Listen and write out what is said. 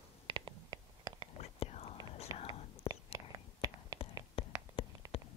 Still sounds very.